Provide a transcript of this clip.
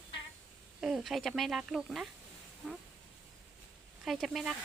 เออ ใครจะไม่รักลูกนะ ใครจะไม่รัก